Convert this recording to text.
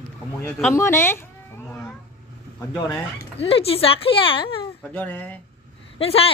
Qhov muag ne? Qhov ncauj ne? Nws tsis xav qhia. Qhov ncauj ne? Ntxhais.